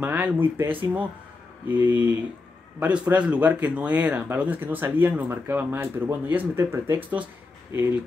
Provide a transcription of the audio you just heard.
Mal, muy pésimo, y varios fuera de lugar que no eran, balones que no salían, lo marcaba mal, pero bueno, ya es meter pretextos. El